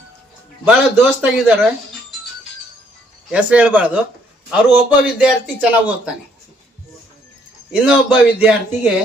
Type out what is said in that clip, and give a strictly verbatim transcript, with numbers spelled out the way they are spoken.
ಭಾಳ ದೋಸ್ತಾಗಿದ್ದಾರೆ, ಹೆಸರು ಹೇಳ್ಬಾರ್ದು. ಅವರು ಒಬ್ಬ ವಿದ್ಯಾರ್ಥಿ ಚೆನ್ನಾಗಿ ಓದ್ತಾನೆ, ಇನ್ನೊಬ್ಬ ವಿದ್ಯಾರ್ಥಿಗೆ.